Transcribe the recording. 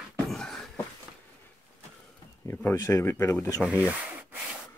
You'll probably see it a bit better with this one here.